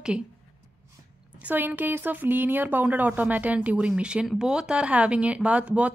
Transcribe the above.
Okay. So in case of linear bounded automata and Turing machine, both are